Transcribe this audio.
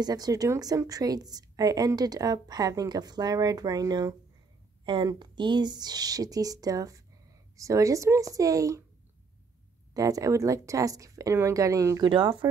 After doing some trades, I ended up having a Flyrite Rhino and these shitty stuff. So I just want to say that I would like to ask if anyone got any good offers.